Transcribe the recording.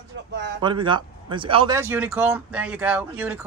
What have we got? Where's it? Oh, there's unicorn. There you go. Unicorn.